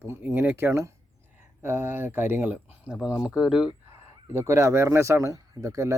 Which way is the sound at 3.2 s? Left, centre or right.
Centre.